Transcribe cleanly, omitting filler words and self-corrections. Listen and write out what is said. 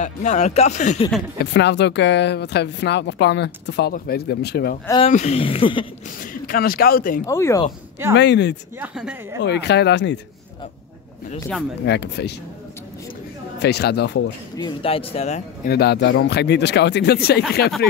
Nou, naar de kapper. Heb je vanavond ook, wat ga je vanavond nog plannen? Toevallig, weet ik dat misschien wel. Ik ga naar scouting. Oh joh, Ja. Meen je niet? Ja, nee. Echt waar. Oh, ik ga helaas niet. Oh, dat is jammer. Ja, ik heb een feestje. Feestje gaat wel voor. Prioriteit stellen, hè? Inderdaad, daarom ga ik niet naar scouting. Dat is zeker geen